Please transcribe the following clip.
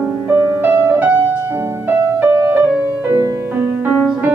(no speech)